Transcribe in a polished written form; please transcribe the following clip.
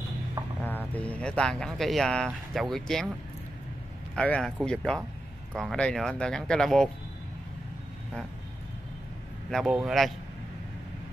Thì người ta gắn cái chậu rửa chén ở khu vực đó. Còn ở đây nữa người ta gắn cái labo. Labo ở đây.